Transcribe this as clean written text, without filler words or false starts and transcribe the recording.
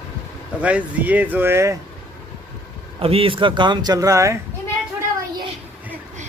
तो गाइस ये जो है अभी इसका काम चल रहा है। ये मेरा छोटा भाई है।